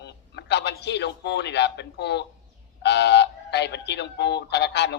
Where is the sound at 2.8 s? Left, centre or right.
Left.